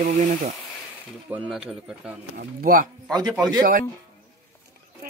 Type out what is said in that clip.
50 वाले कट्टा. अब्बा. पाहू दे, पाहू दे.